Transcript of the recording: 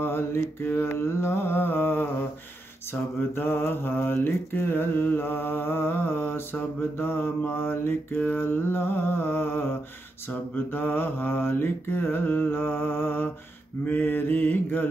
मालिक अल्लाह, सब दा खालिक अल्लाह, सब दा मालिक अल्लाह, सब दा खालिक अल्लाह। मेरी गल।